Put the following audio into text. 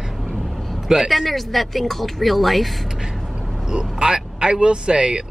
But then there's that thing called real life. I will say,